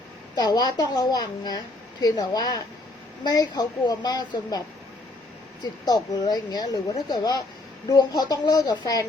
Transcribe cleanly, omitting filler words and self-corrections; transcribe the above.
แต่ว่าต้องระวังนะเพียงแต่ว่า ไม่ให้เขากลัวมากจนแบบ จิตตกหรืออะไรอย่างเงี้ย หรือว่าถ้าเกิดว่าดวงเขาต้องเลิกกับแฟน